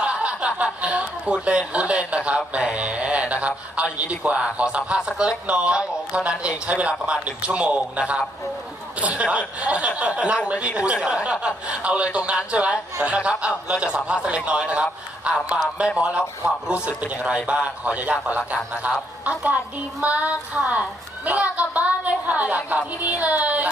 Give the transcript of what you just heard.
พูดเล่นพูดเล่นนะครับแหมนะครับ เอาอย่างนี้ดีกว่าขอสัมภาษณ์สักเล็กน้อย ครับผม เท่านั้นเองใช้เวลาประมาณ 1 ชั่วโมงนะครับ นั่งไหมพี่ปูเสือไหม เอาเลยตรงนั้นใช่ไหมนะครับเอาเราจะสัมภาษณ์สักเล็กน้อยนะครับมาแม่มอแล้วความรู้สึกเป็นอย่างไรบ้าง ขอยาย่าก่อนละกันนะครับ อากาศดีมากค่ะ ไม่อยากกลับบ้านเลยค่ะ ไม่อยากกลับ อยากอยู่ที่นี่เลย